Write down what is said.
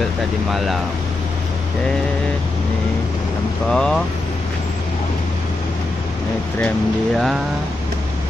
Tadi malam. Okey, ni Lemko. Ni tram dia.